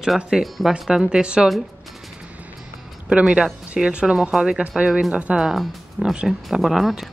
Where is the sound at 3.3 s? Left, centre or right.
Right.